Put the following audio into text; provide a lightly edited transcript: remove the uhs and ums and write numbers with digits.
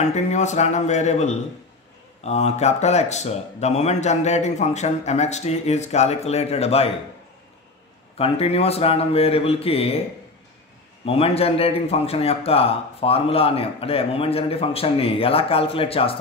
Continuous random variable capital X, the moment generating function mxt is calculated by. Continuous random వేరియబుల్కి moment generating function యొక్క ఫార్ములాని, అదే moment generating ఫంక్షన్ని ఎలా calculate చేస్తాం?